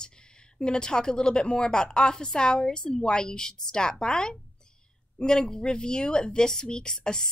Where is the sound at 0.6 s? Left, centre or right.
Left.